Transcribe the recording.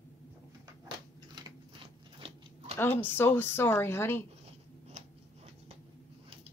I'm so sorry, honey.